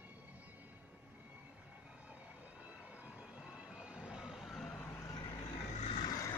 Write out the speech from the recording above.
(no speech)